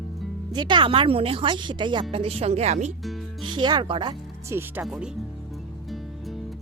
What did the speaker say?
যেটা আমার মনে হয় সেটাই আপনাদের সঙ্গে আমি শেয়ার করার চেষ্টা করি।